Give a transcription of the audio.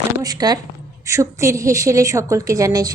নমস্কার, সুপ্তির হেসেলে সকলকে জানাই।